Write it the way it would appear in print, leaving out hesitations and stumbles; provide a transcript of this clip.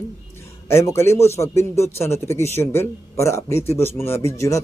Ay mo kalimot sa pagpindot sa notification bell para updated mo sa mga video nato.